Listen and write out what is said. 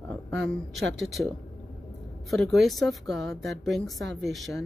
Chapter 2. For the grace of God that brings salvation